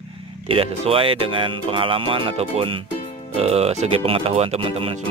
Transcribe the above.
Tidak sesuai dengan pengalaman ataupun segi pengetahuan teman-teman semua.